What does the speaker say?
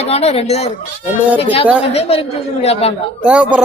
ரெண்டு தான் இருக்கு. ரெண்டு தான் இருக்கு. இதே மாதிரி கேட்பாங்க. தேவைப்படுற.